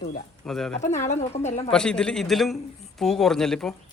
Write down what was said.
അതെ അതെ. അപ്പൊ നാളെ നോക്കുമ്പോ എല്ലാം. പക്ഷെ ഇതിലും പൂ കുറഞ്ഞല്ലേ ഇപ്പോൾ?